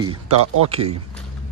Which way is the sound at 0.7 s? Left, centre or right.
Centre.